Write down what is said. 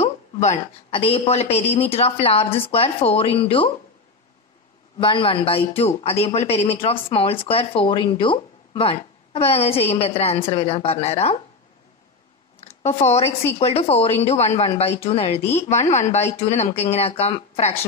1. അതേപോലെ perimeter of large square 4 into 1 1 by 2. അതേപോലെ perimeter of small square 4 into 1. അപ്പോൾ അങ്ങനെ ചെയ്യുമ്പോൾ എത്ര ആൻസർ വരിക പറഞ്ഞുതരാം. അപ്പോൾ 4x equal to 4 into 1 1 by 2 എന്ന് എഴുതി. 1 1 ബൈ 2-ന് നമുക്ക് എങ്ങനെ ആക്കാം? ഫ്രാക്ഷൻ.